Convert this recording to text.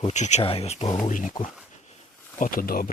Хочу чаю з багульнику. Ото добре.